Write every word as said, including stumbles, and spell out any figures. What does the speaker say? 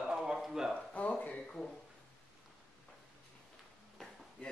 I'll walk you out. Oh, okay, cool. Yeah.